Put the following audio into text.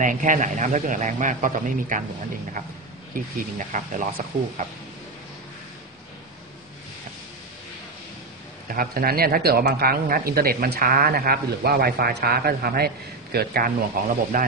แรงแค่ไหนนะครับ ถ้าเกิดแรงมากก็จะไม่มีการหน่วงนั่นเองนะครับที่ทีนึงนะครับเดี๋ยวรอสักครู่ครับ นะครับฉะนั้นเนี่ยถ้าเกิดว่าบางครั้งงัดอินเทอร์เน็ตมันช้านะครับ หรือว่า Wi-Fi ช้าก็จะทำให้เกิดการหน่วงของระบบได้